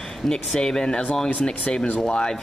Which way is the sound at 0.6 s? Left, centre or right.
Left.